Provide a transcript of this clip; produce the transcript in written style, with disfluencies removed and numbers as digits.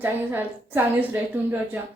Chinese restaurant.